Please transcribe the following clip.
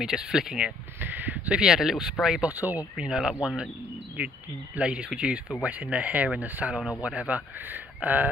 Me just flicking it. So if you had a little spray bottle, you know, like one that you ladies would use for wetting their hair in the salon or whatever,